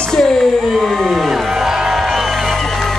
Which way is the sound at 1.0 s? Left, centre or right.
Centre.